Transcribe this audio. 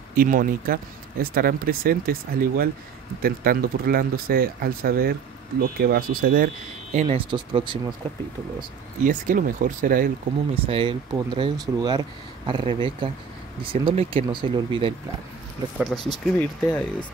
Y Mónica estarán presentes, al igual intentando burlándose al saber lo que va a suceder en estos próximos capítulos. Y es que lo mejor será el cómo Misael pondrá en su lugar a Rebeca, diciéndole que no se le olvide el plan. Recuerda suscribirte a este.